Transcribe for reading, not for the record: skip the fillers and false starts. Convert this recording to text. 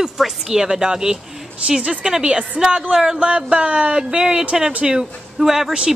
Frisky of a doggy. She's just gonna be a snuggler, love bug, very attentive to whoever she